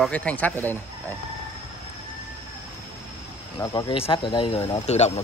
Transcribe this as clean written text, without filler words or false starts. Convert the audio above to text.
Có cái thanh sắt ở đây này. Đây. Nó có cái sắt ở đây rồi nó tự động nó.